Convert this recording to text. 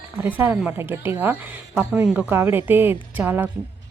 అరిసారనమాట గట్టిగా. పాపం ఇంకొక ఆవిడైతే చాలా.